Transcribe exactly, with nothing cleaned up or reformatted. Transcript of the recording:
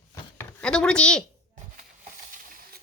나도 모르지.